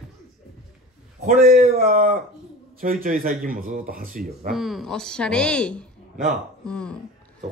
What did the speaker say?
これはちょいちょい最近もずっと走るよな。うん、おしゃれ。なあ。うん。そう。